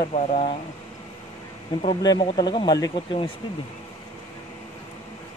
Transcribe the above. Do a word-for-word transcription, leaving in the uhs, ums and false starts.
Para yung problema ko talaga, malikot yung speed eh.